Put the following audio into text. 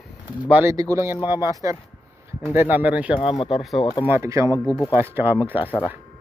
Bali, di gulong yan mga master. And then meron siyang motor, so automatic siyang magbubukas tsaka magsasara.